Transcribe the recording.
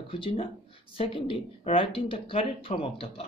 খুঁজি না। Secondly, writing the correct form of the verb.